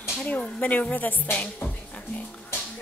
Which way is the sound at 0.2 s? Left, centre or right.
Left.